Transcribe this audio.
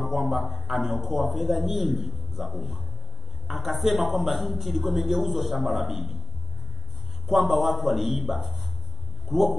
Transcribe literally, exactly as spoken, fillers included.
Kwamba ameokoa fedha nyingi za umma. Akasema kwamba nchi ilikuwa imegeuzwa shamba la bibi, kwamba watu waliiba, kulikuwa.